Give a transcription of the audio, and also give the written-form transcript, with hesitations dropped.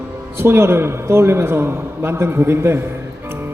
소녀를 떠올리면서 만든 곡인데.